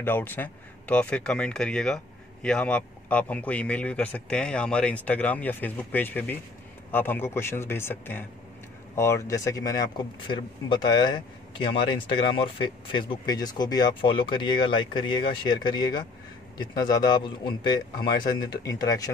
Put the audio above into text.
Doubts हैं तो आप फिर कमेंट करिएगा, या आप हमको ईमेल भी कर सकते हैं, या हमारे इंस्टाग्राम या फेसबुक पेज पे भी आप हमको क्वेश्चंस भेज सकते हैं। और जैसा कि मैंने आपको फिर बताया है कि हमारे इंस्टाग्राम और फेसबुक पेजेस को भी आप फॉलो करिएगा, लाइक करिएगा, शेयर करिएगा। जितना ज़्यादा आप उन पे हमारे साथ इंटरेक्शन।